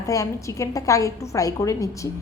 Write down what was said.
তাই আমি চিকেনটাকে আগে একটু ফ্রাই করে নিচ্ছি।